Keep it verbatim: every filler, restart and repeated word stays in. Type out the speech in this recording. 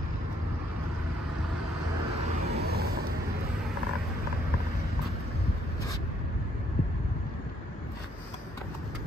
(no speech)